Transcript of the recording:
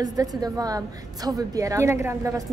Zdecydowałam, co wybieram. Nie nagrałam dla Was.